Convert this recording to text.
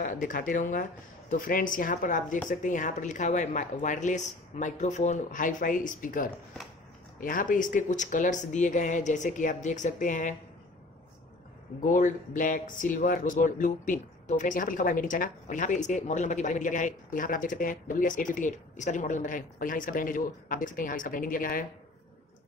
दिखाते रहूँगा। तो फ्रेंड्स, यहाँ पर आप देख सकते हैं, यहाँ पर लिखा हुआ है wireless microphone hi fi speaker. यहाँ पे इसके कुछ कलर्स दिए गए हैं, जैसे कि आप देख सकते हैं gold, black, silver, rose gold, blue, pink. तो फ्रेंड्स, यहाँ पर लिखा हुआ है मेड इन चाइना और यहाँ पे इसके मॉडल नंबर के बारे में दिया गया है। तो यहाँ पर आप देख सकते हैं WS858 इसका जो मॉडल नंबर है और यहाँ इसका ब्रांड है जो आप देख सकते हैं, यहाँ इसका ब्रांडिंग दिया गया है।